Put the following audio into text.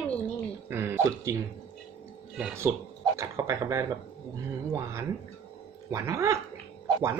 ไม่มี สุดจริง อย่างสุดกัดเข้าไปคำแรกแบบหวาน หวานมาก หวาน